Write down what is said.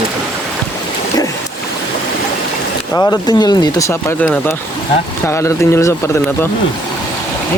Kakarating nyo lang dito sa parte na to. Ha? Kakarating nyo lang sa parte na to. Hmm.